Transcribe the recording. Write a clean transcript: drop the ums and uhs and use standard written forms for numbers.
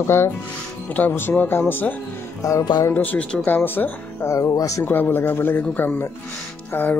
দুটাৰ বুচিঙৰ কাম আছে আৰু পাৱাৰ উইণ্ড'ৰ চুইচটোৰ কাম আছে আৰু ৱাশ্বিং কৰাব লাগে, বেলেগ একো কাম নাই। আৰু।